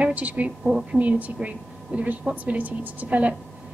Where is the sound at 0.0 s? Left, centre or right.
Right.